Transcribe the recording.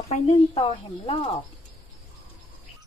ไปนึ่งต่อแหมรอบ